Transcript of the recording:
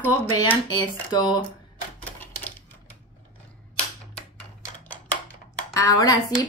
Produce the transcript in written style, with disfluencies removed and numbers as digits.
Vean esto. Ahora sí.